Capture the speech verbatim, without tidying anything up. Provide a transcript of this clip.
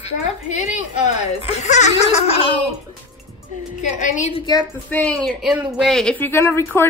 Stop hitting us. Excuse me. Can, I need to get the thing. You're in the way. If you're gonna record.